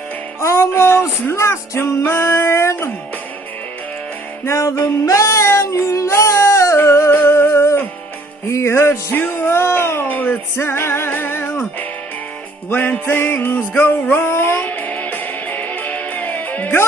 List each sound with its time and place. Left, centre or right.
0.4 s music: left
1.3 s music: left
1.8 s music: left
4.5 s music: left
6.8 s humming: left
8.5 s music: left
9.1 s speech: left
9.5 s music: left
10.0 s speech: left
10.6 s music: left
12.6 s music: left
14.7 s music: left